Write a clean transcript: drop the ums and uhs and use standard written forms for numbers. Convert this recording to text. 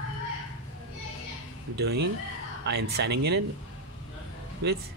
doing. I am signing in with.